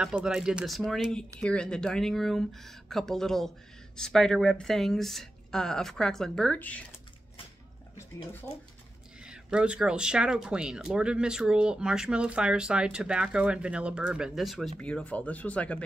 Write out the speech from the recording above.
Apple that I did this morning here in the dining room. A couple little spider web things of Cracklin' Birch. That was beautiful. Rose Girl, Shadow Queen, Lord of Misrule, Marshmallow Fireside, Tobacco, and Vanilla Bourbon. This was beautiful. This was like a